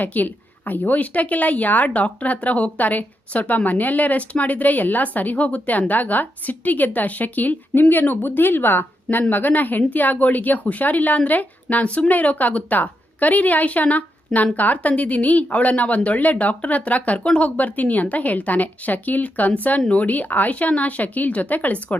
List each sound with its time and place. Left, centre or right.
0.0 s speech: left